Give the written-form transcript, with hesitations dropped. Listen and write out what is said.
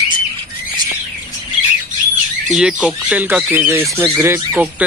ये कॉकटेल का केज है, इसमें ग्रे कॉकटेल।